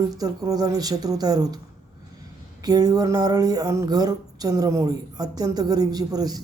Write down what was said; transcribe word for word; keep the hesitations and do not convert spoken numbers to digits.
तर क्रोधाने शत्रू तयार होतो. केळीवर नारळी आणि घर चंद्रमौळी, अत्यंत गरिबीची परिस्थिती.